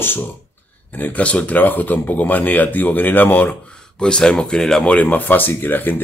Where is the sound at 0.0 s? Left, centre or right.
Left.